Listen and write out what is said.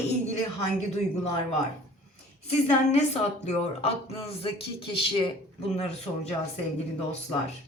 İlgili hangi duygular var? Sizden ne saklıyor aklınızdaki kişi? Bunları soracağız sevgili dostlar.